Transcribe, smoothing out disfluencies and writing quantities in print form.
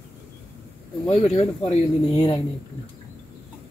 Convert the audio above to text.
मै बैठ्यो भने फर्क्यो लिने यहीँ राख्ने।